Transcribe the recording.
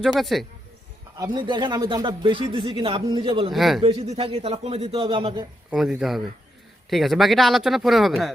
সুযোগ আছে। আপনি দেখেন আমি দামটা বেশি দিছি কিনা, আপনি নিজে বলেন। হ্যাঁ। যদি বেশি দিয়ে থাকি তাহলে কমে দিতে হবে আমাকে। কমে দিতে হবে। ঠিক আছে, বাকিটা আলোচনা পরে হবে। হ্যাঁ।